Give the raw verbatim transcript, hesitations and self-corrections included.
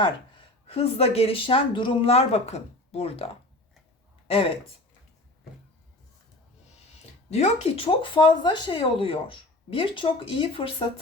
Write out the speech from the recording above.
Hızla gelişen durumlar bakın burada. Evet. Diyor ki çok fazla şey oluyor. Birçok iyi fırsatı.